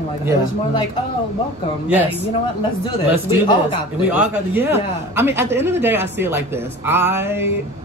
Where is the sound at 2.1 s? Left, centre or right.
Centre.